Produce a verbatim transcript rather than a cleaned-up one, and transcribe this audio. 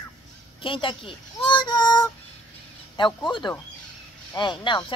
Quem tá aqui? Kudo! É o Kudo? É, não, você